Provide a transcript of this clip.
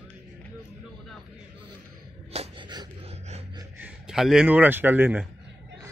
Kallangni o'rash, kallangni.